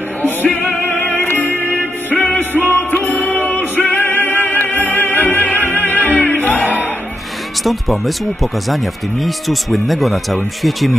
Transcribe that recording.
Ziemi przyszło tu żyć. Stąd pomysł pokazania w tym miejscu słynnego na całym świecie.